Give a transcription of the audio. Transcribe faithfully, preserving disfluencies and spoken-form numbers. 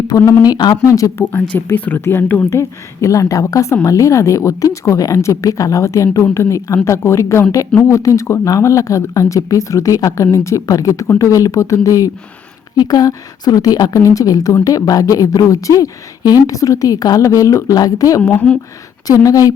పూర్ణమని ఆపమని చెప్పు అని చెప్పి శృతి అంటూ ఉంటే, ఇలాంటి అవకాశం మళ్ళీ రాదే, ఒత్తించుకోవే అని చెప్పి కళావతి అంటూ ఉంటుంది. అంత కోరికగా ఉంటే నువ్వు ఒత్తించుకో, నా వల్ల కాదు అని చెప్పి శృతి అక్కడి నుంచి పరిగెత్తుకుంటూ వెళ్ళిపోతుంది. ఇక శృతి అక్కడి నుంచి వెళ్తూ ఉంటే భాగ్య ఎదురు వచ్చి, ఏంటి శృతి, కాళ్ళ వేళ్ళు లాగితే మొహం చిన్నగా.